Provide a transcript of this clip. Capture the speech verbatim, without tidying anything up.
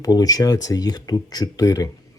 Получається, їх тут чотири.